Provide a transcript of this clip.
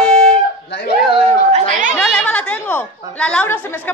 La Eva, la Eva. No, la Eva la tengo. La Laura se me escapa.